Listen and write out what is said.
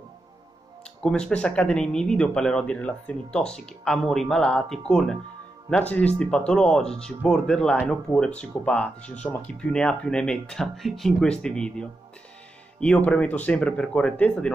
Come spesso accade nei miei video, parlerò di relazioni tossiche, amori malati con narcisisti patologici, borderline oppure psicopatici, insomma chi più ne ha più ne metta in questi video. Io premetto sempre per correttezza di